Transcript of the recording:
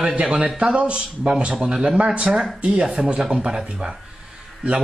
Una vez ya conectados, vamos a ponerla en marcha y hacemos la comparativa. La